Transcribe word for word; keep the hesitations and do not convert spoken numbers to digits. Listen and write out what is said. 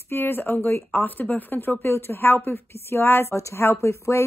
Experience on going off the birth control pill to help with P C O S or to help with weight.